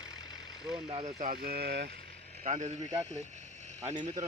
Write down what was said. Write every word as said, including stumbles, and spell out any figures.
रोहन दादाचं आज अं, कांद्याचं बी टाकले आणि मित्रांनो.